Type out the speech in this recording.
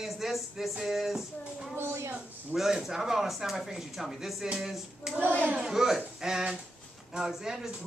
Is this? This is? Williams. Williams. How about I snap my fingers, you tell me. This is? Williams. Good. And Alexandra's.